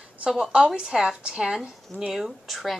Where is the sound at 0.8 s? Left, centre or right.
Centre.